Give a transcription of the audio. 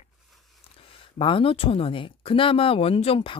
15,000원에 그나마 원종